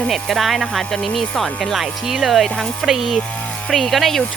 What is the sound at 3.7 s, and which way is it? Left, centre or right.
Speech, centre.